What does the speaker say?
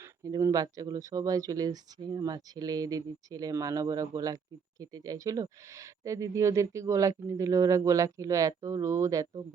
এই দেখুন বাচ্চাগুলো সবাই চলে এসেছে, আমার ছেলে, দিদির ছেলে, মানব, ওরা গোলা খেতে চাইছিলো, তাই দিদি ওদেরকে গোলা কিনে দিলো, ওরা গোলা খেলো। এত রোদ, এত।